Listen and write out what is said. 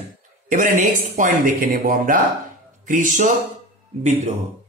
এবারে next point দেখে নেব আমরা, কৃষক বিদ্রোহ।